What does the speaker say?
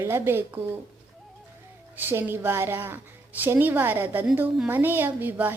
ಬೇಕು. ಶನಿವಾರದಂದು ಮನೆಯ ವಿವಾಹಿತ.